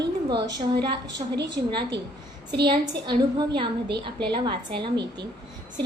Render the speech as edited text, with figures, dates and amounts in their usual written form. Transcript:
व शहरी जीवनातील स्त्रियांचे अनुभव यामध्ये आपल्याला वाचायला मिळतील.